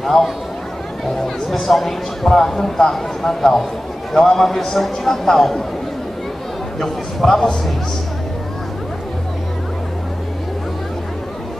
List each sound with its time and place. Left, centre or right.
0.0 s speech: centre
6.8 s speech: centre